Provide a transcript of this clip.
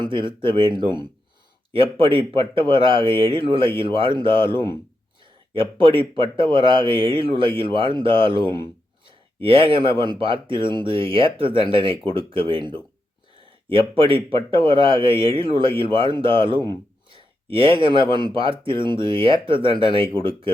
திருத்த வேண்டும். எப்படிப்பட்டவராக எழிலுலகில் வாழ்ந்தாலும், எப்படிப்பட்டவராக எழிலுலகில் வாழ்ந்தாலும் ஏகனவன் பார்த்திருந்து ஏற்ற தண்டனை கொடுக்க வேண்டும். எப்படிப்பட்டவராக எழிலுலகில் வாழ்ந்தாலும் ஏகனவன் பார்த்திருந்து ஏற்ற தண்டனை கொடுக்க.